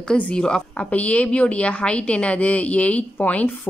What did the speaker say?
0. அப்போ ஏபியோடைய ஹைட் என்னது? 8.4.